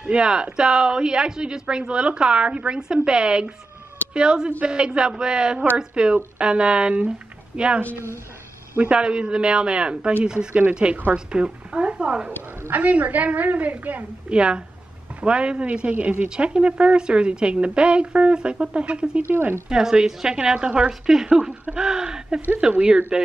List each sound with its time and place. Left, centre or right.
0.0 s a woman's voice: right
8.9 s a woman's voice: right
11.7 s a woman's voice: right
12.7 s a woman's voice: right
14.3 s a woman's voice: right
15.8 s a woman's voice: right
16.3 s a woman's voice: right
19.7 s a woman's voice: right
20.5 s a woman's voice: right
22.7 s a woman's voice: right